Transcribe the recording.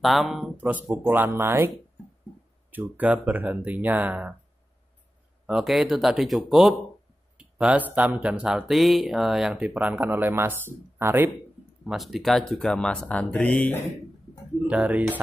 Tam, terus pukulan naik, juga berhentinya. Oke, itu tadi cukup bass, tam, dan salti yang diperankan oleh Mas Arif, Mas Dika, juga Mas Andri dari.